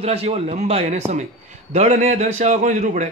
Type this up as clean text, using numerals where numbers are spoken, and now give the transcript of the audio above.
રાશિઓ લંબાઈ અને સમય. દળને દર્શાવવા કોની જરૂર પડે?